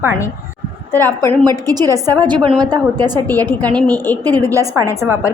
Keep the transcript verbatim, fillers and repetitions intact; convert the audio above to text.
पाणी. तर आपण मटकीची रस्सा भाजी बनवत आहोत, त्यासाठी या ठिकाणी मी एक ते दीड ग्लास पाण्याचा वापर.